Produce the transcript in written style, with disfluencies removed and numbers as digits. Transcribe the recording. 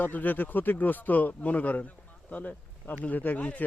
আপনি যেহেতু ক্ষতিগ্রস্ত মনে করেন, তাহলে আপনি যেহেতু একজন।